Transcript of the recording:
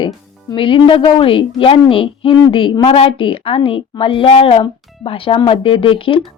मिलिंद गवळी यांनी हिंदी, मराठी आणि मल्याळम भाषांमध्ये देखील.